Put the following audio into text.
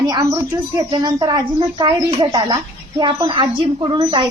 आणि अमृत ज्यूस घेतल्यानंतर आजींना काय रिझल्ट आला हे आपण आजींकडूनच.